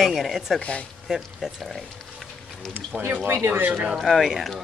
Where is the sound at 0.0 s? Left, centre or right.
Centre.